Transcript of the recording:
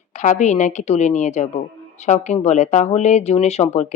খাবি নাকি তুলে নিয়ে যাব? শাওকিং বলে, তাহলে জুনের সম্পর্কে।